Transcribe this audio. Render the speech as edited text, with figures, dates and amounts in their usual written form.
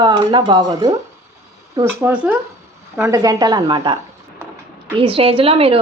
ఉన్నా బాగోదు. 2 స్పూన్స్ 2 గంటలు అనమాట. ఈ స్టేజ్లో మీరు.